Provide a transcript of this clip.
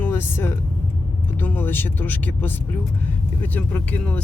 Подумала, ще трошки посплю, і потім прокинулася.